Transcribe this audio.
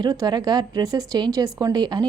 మీరు త్వరగా dresses change చేసుకోండి అని.